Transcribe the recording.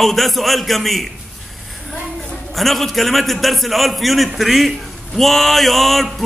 ده سؤال جميل. هناخد كلمات الدرس الأول في unit 3. Why are